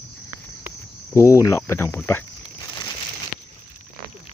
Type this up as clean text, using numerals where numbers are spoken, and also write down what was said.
พู้นเลาะไปทางพุ้นไป